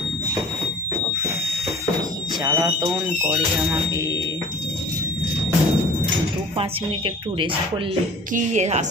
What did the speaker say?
কি জ্বালাতন করে আমাকে। 2-5 মিনিট একটু রেস্ট করলে কি।